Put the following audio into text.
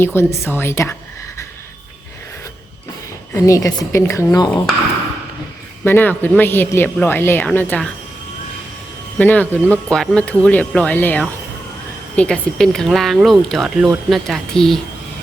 มีคนซอยจ้ะ อันนี้ก็สิเป็นข้างนอก มะนาวขึ้นมาเฮ็ดเรียบร้อยแล้วนะจ๊ะ มะนาวขึ้นมากวาดมาถูเรียบร้อยแล้ว นี่ก็สิเป็นข้างล่างโรงจอดรถนะจ๊ะที่